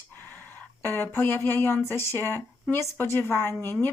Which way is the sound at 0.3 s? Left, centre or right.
Left.